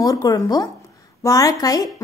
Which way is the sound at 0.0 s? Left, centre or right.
Left.